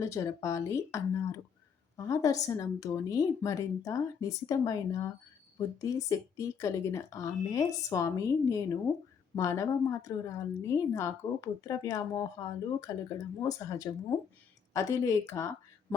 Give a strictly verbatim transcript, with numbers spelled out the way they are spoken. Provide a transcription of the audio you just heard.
జరపాలి అన్నారు. ఆ దర్శనంతోని మరింత నిశితమైన బుద్ధి శక్తి కలిగిన ఆమె, స్వామి, నేను మానవ మాతృరాలిని, నాకు పుత్ర వ్యామోహాలు కలగడము సహజము. అది లేక.